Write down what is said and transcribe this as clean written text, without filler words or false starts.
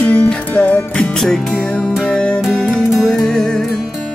That could take him anywhere.